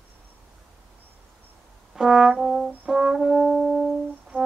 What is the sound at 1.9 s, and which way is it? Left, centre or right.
Brass instrument, centre.